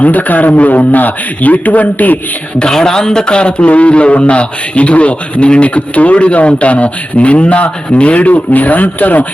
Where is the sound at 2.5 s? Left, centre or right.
Centre.